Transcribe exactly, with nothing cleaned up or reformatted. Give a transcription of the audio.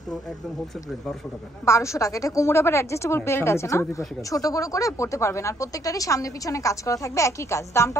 একদম wholesale price বারোশো টাকা। বারোশো টাকা। এটা কোমরে আবার অ্যাডজাস্টেবল বেল্ট আছে না, ছোট বড় করে পড়তে পারবেন। আর প্রত্যেকটারই সামনে পিছনে কাজ করা থাকবে, একই কাজ। দামটা।